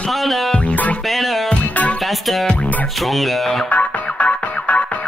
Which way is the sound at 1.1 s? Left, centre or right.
Centre.